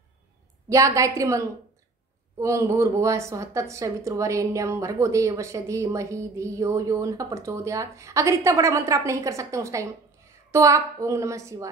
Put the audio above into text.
या गायत्री मंत्र, ओम भूर्भुवः स्वः तत्सवितुर्वरेण्यं भर्गो देवस्य धीमहि धियो यो नः प्रचोदयात्। अगर इतना बड़ा मंत्र आप नहीं कर सकते उस टाइम, तो आप ओम नमः शिवाय।